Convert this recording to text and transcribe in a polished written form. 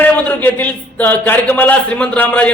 बुद्रुक येथील कार्यक्रमाला श्रीमंत रामराजे.